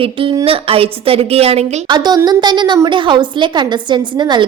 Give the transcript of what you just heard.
വീട്ടിൽ നിന്ന് അയച്ചു തരികയാണെങ്കിൽ അതൊന്നും തന്നെ നമ്മുടെ ഹൗസിലെ കണ്ടസ്റ്റൻസിന്.